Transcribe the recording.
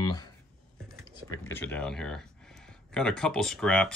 See if I can get you down here. Got a couple scraps.